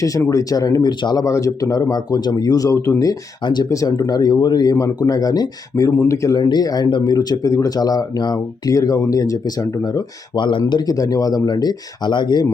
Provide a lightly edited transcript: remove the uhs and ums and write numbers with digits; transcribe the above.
కూడా ఇచ్చారండి. మీరు చాలా బాగా చెప్తున్నారు, మాకు కొంచెం యూజ్ అవుతుంది అని చెప్పేసి అంటున్నారు. ఎవరు ఏమనుకున్నా కానీ మీరు ముందుకెళ్ళండి అండ్ మీరు చెప్పేది కూడా చాలా క్లియర్గా ఉంది అని చెప్పేసి అంటున్నారు. వాళ్ళందరికీ ధన్యవాదములండి. అలాగే.